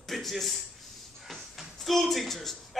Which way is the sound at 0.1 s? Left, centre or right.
Centre.